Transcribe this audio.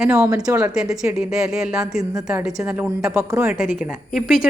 ഞാൻ ഓമനിച്ച് വളർത്തിയ എന്റെ ചെടീന്റെ ഇലയെല്ലാം തിന്ന് തടിച്ച് നല്ല ഉണ്ടപ്പക്രുമായിട്ടായിരിക്കണേ. ഇപ്പം ഈ